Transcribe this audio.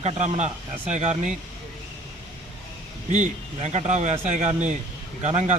Venkataramana SI గారిని, B Venkatrao SI గారిని ఘనంగా.